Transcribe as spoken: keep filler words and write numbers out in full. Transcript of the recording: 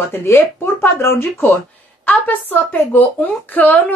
Ateliê por padrão de cor. A pessoa pegou um cano.